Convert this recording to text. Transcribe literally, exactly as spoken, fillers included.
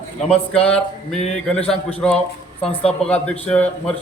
नमस्कार, मी गणेश अंकुशराव, संस्थापक अध्यक्ष, महर्षी.